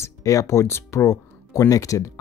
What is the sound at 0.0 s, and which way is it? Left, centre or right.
Speech, left.